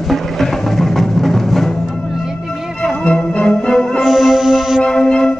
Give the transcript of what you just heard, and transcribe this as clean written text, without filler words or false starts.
No, pues se siente bien, cajón.